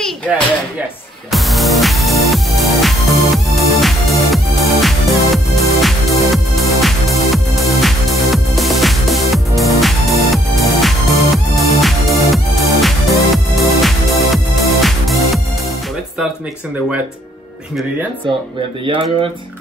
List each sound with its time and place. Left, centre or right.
1.3 s music: centre
18.9 s speech: right